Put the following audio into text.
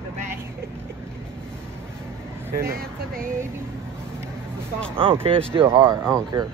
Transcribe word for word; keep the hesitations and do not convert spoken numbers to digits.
The back. Santa baby. I don't care. It's still hard. I don't care.